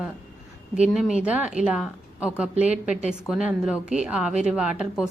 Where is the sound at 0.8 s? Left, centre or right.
Centre.